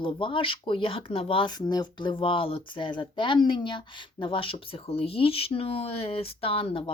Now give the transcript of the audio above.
Важко, як на вас не впливало це затемнення, на вашу психологічну стан, на